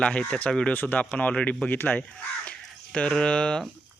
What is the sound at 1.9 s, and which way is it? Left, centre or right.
Speech, centre.